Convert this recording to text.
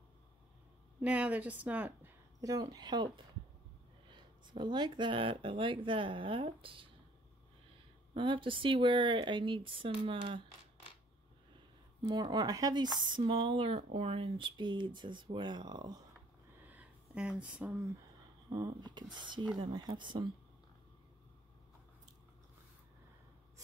No, they're just not, they don't help. So I like that. I like that. I'll have to see where I need some more. Or I have these smaller orange beads as well. And some, oh, you can see them. I have some.